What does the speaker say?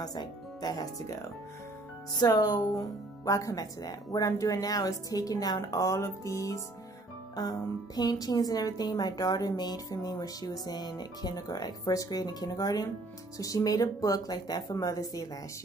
I was like, that has to go. So, well, I'll come back to that. What I'm doing now is taking down all of these paintings and everything my daughter made for me when she was in kindergarten, like first grade in kindergarten. So she made a book like that for Mother's Day last year.